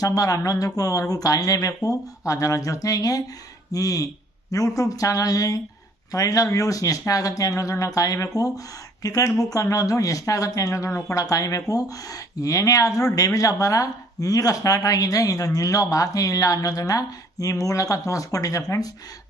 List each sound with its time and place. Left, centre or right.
0.0 s speech: left